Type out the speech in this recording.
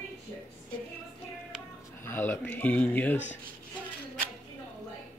Jalapenos.